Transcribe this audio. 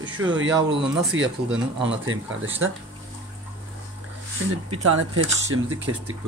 Şu yavruluğun nasıl yapıldığını anlatayım kardeşler. Şimdi bir tane pet şişemizi kestik.